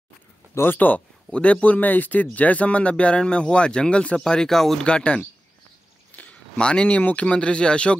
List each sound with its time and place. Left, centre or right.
0.7 s speech: left; by 4.8 s centre
4.8 s speech: left
6.1 s a sound: left
6.5 s speech: centre